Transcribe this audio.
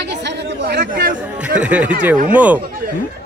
এই যে হুমো।